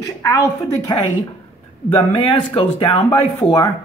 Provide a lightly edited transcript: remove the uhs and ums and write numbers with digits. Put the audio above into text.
Alpha decay, the mass goes down by 4.